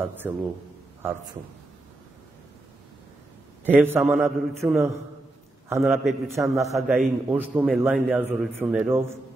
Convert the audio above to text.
Մասնակցելու հարցում։ Թեև Սահմանադրությունը Հանրապետության նախագահին օժտում է լայն լիազորություններով,